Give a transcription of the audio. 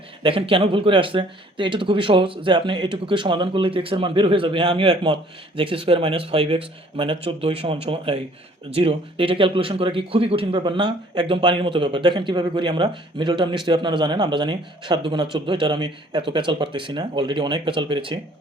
দেখেন কেন ভুল করে আসছে। তো এটা তো খুবই সহজ যে আপনি এটুকুকে সমাধান করলেই তো এক্সের মান বের হয়ে যাবে। হ্যাঁ, আমিও একমত যে x square minus 5x minus 14 সমান সমান এই 0। এটা ক্যালকুলেশন করা কি খুবই কঠিন ব্যাপার? না, একদম পানির মতো ব্যাপার। দেখেন কীভাবে করি আমরা। মিডল টার্ম নিশ্চয়ই আপনারা জানেন, আমরা জানি 7 দুগুণা 14। এটার আমি এত পেঁচাল পারতেছি না, অলরেডি অনেক পেঁচাল পেরেছি।